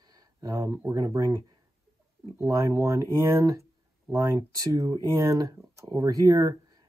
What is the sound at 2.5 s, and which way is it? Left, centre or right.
Speech, right.